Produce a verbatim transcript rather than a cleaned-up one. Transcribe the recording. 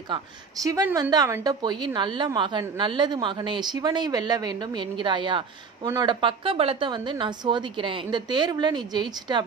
இருக்கான். சிவன் வந்து அவன்கிட்ட போய், நல்ல மகன், நல்லது மகனே, சிவனை வெல்ல வேண்டும் என்கிறாயா, உன்னோட பக்க பலத்தை வந்து நான் சோதிக்கிறேன், இந்த தேர்வுல நீ ஜெயிச்சிட்ட.